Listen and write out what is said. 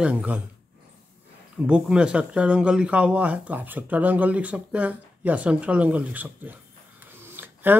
Angle. Book में sector angle लिखा हुआ है तो आप सेक्टर एंगल लिख सकते हैं या सेंट्रल एंगल लिख सकते हैं।